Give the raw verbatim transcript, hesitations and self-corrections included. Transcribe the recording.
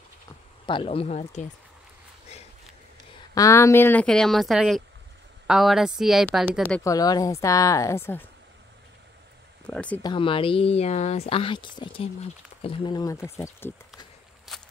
Palomas, a ver qué es. Ah, miren, les quería mostrar que ahora sí hay palitos de colores. Está esas florcitas amarillas. Ah, aquí, aquí hay más, porque las miren más de cerquita.